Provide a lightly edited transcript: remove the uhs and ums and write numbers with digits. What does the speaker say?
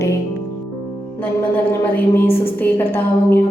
നന്മ നിറഞ്ഞ മറിയമേ സ്വസ്തി, കർത്താവ് അങ്ങയോട്.